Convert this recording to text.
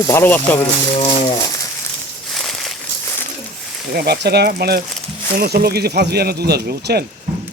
ভালো বাচ্চা হবে। এখানে বাচ্চাটা মানে 15-16 কেজি ফার্স্ট বিয়ানে দুধ আসবে, বুঝছেন?